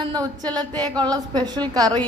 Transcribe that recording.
ഉച്ചലത്തേക്കുള്ള special കറി.